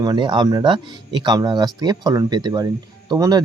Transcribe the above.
পরিমাণে আপনারা এই কামরাঙা গাছ থেকে ফলন পেতে পারেন। তো বন্ধুরা।